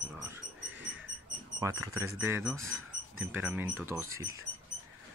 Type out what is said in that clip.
Cuatro tres dedos, temperamento dócil.